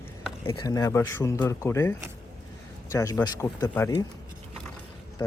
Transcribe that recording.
এখানে আবার সুন্দর করে চাষবাস করতে পারি।